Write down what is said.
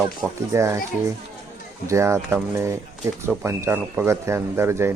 પહોંચી ગયા છીએ, જ્યાં તમને 195 પગથિયા અંદર જઈને.